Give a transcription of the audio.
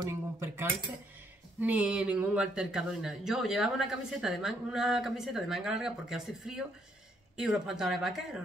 Ningún percance, ni ningún altercado, ni nada. Yo llevaba una camiseta de manga larga porque hace frío y unos pantalones vaqueros.